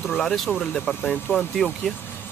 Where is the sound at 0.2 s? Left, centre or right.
Centre.